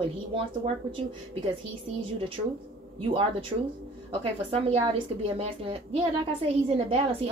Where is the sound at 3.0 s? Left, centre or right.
Right.